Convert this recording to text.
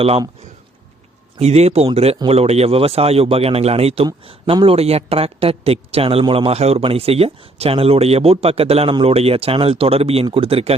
இதே போன்று உங்களுடைய விவசாய உபகரணங்கள் அனைத்தும் நம்மளுடைய tractor tech channel மூலமாக விற்பனை செய்ய சேனலுடைய போர்ட் பக்கத்தில் நம்மளுடைய சேனல் தொடர்பு எண் கொடுத்துருக்காங்க.